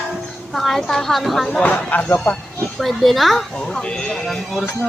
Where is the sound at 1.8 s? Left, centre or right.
Left.